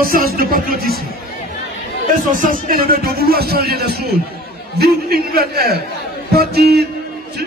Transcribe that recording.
Sens de patriotisme et son sens élevé de vouloir changer les choses, vivre une nouvelle ère, partir.